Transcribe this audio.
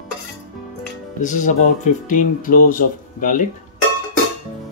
This is about 15 cloves of garlic.